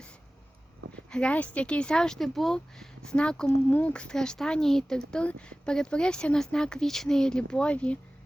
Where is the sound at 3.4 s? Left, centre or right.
Left.